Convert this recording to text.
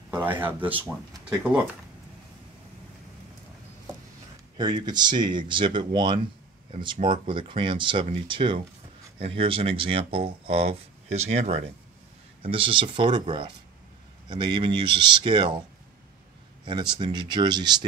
But I have this one. Take a look. Here you could see Exhibit 1, and it's marked with a crayon 72. And here's an example of his handwriting. And this is a photograph. And they even use a scale, and it's the New Jersey State.